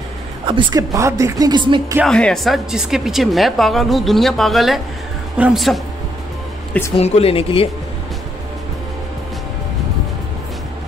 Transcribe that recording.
अब इसके बाद देखते हैं कि इसमें क्या है ऐसा जिसके पीछे मैं पागल हूँ, दुनिया पागल है और हम सब इस फ़ोन को लेने के लिए।